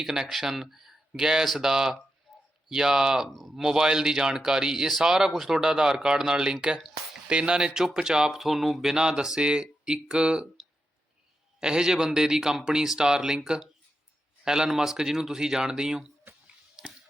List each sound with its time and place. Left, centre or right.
0.0 s speech: centre
2.3 s a sound: left
2.6 s speech: centre
3.2 s speech: centre
3.5 s speech: centre
8.4 s speech: centre
11.6 s a man's voice: centre